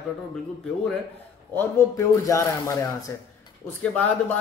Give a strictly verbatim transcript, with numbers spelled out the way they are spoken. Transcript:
Petrol बिल्कुल pure है और वो प्योर जा रहा है हमारे यहाँ से। उसके बाद।